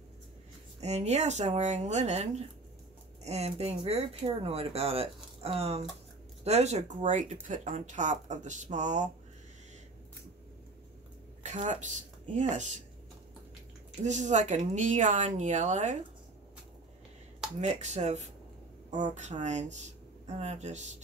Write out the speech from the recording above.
And yes, I'm wearing linen and being very paranoid about it. Those are great to put on top of the small cups. Yes. This is like a neon yellow mix of all kinds. And I just